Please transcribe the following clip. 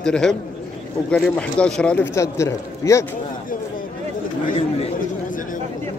درهم وقال لهم 11000 تاع الدرهم، ياك؟